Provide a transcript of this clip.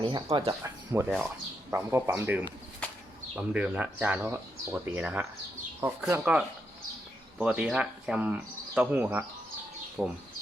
นี้ฮะก็จะหมดแล้ว ปั๊มก็ปั๊มเดิม ปั๊มเดิมนะจานก็ปกตินะฮะก็เครื่องก็ ปกติฮะแคมเต้าหู้ฮะ ผม